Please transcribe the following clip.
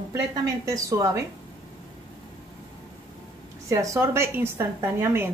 Completamente suave. Se absorbe instantáneamente.